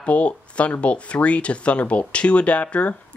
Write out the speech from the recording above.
Apple Thunderbolt 3 to Thunderbolt 2 adapter.